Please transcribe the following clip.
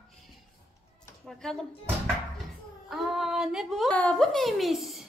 Bakalım. Aa, ne bu? Aa, bu neymiş?